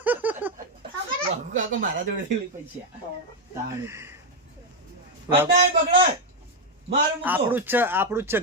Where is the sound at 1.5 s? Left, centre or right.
Right.